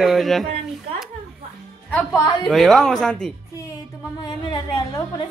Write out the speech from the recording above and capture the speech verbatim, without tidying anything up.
Para mi casa. ¿Lo llevamos, Santi? Sí, tu mamá ya me la regaló, por eso.